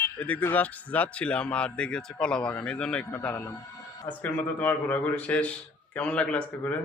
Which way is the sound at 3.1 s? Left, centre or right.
Left.